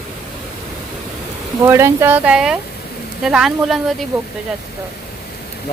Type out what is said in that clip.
घोड्यांचं काय आहे, ते लहान मुलांवरती भोगतो जास्त.